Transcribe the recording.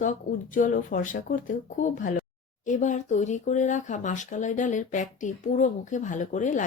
ত্বক উজ্জ্বল ও ফর্সা করতেও খুব ভালো। এবার তৈরি করে রাখা মাসকালাই ডালের প্যাকটি পুরো মুখে ভালো করে।